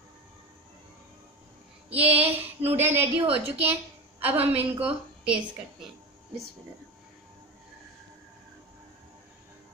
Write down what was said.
ये noodle ready हो चुके हैं। अब हम इनको टेस्ट करते हैं। बिस्मिल्लाह।